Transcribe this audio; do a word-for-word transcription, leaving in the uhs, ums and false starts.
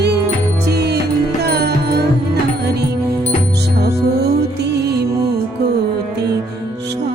চিন্তা নারী, সকতি মুকতি।